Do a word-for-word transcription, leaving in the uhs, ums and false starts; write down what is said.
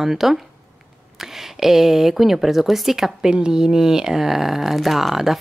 E quindi ho preso questi cappellini eh, da, da.